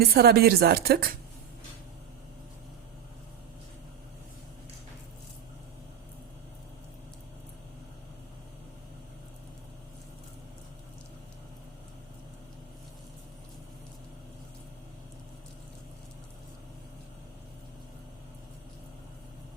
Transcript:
Sarabiliriz artık.